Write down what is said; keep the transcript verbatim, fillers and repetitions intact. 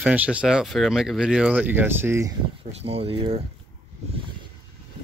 Finish this out, figure I'll make a video, let you guys see first mow of the year.